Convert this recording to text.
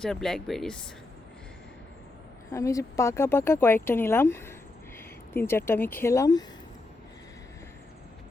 ব্ল্যাকবেরিজ। আমি যে পাকা পাকা কয়েকটা নিলাম, তিন চারটা আমি খেলাম।